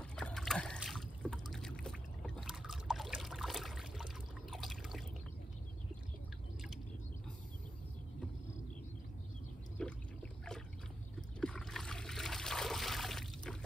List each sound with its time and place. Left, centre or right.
0.0 s boat: centre
9.8 s a sound: centre
11.1 s trickle: centre